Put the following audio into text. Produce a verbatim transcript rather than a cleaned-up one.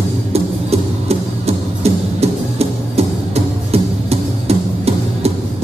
(no speech)